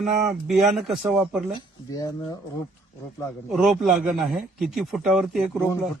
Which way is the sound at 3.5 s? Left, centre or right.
Centre.